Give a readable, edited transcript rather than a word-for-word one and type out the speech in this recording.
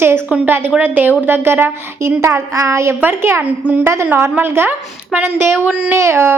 చేసుకుంటూ, అది కూడా దేవుడి దగ్గర ఇంత ఎవ్వరికి ఉండదు. నార్మల్గా మనం దేవుణ్ణి.